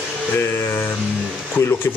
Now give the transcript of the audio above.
Quello che